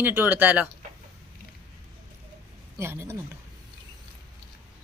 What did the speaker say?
ഇട്ട് കൊടുത്താലോ? ഞാനങ്ങുന്നുണ്ടോ?